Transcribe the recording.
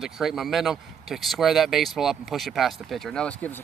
To create momentum, to square that baseball up and push it past the pitcher. Now let's give us a